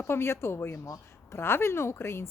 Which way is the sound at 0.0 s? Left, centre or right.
Left.